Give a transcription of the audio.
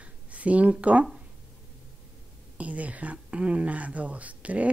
5 y deja 1, 2, 3.